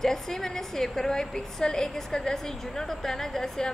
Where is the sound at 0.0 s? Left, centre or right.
Centre.